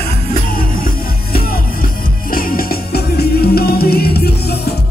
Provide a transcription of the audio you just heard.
1, 2, 3. Where do you want me to go?